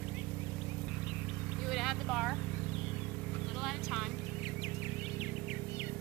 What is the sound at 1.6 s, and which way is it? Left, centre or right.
Vehicle, centre.